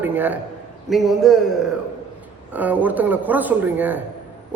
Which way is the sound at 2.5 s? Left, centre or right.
Centre.